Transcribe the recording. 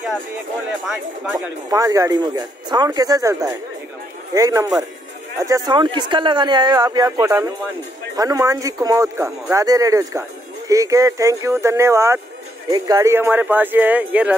पांच गाड़ी में गया। साउंड कैसा चलता है? एक नंबर। अच्छा, साउंड किसका लगाने आए हो आप यहाँ कोटा में? हनुमान जी कुमावत का, राधे रेडियोज का। ठीक है, thank you, धन्यवाद। एक गाड़ी हमारे पास ये है, ये।